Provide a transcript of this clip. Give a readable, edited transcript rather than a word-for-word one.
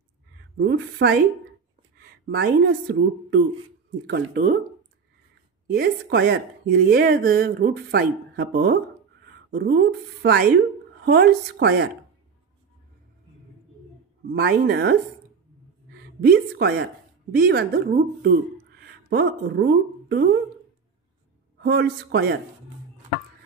Root 5 minus root 2 equal to a square. இதில் ஏ அது root 5. அப்போது root 5 whole square minus b square. B வந்து root 2. இப்போது root 2 whole square.